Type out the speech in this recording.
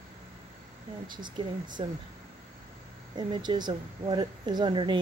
And she's getting some images of what is underneath.